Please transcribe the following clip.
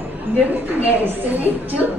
Những nghệ sĩ trước.